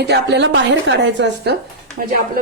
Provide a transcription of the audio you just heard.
ते आपल्याला बाहेर काढायचं असतं, म्हणजे आपलं.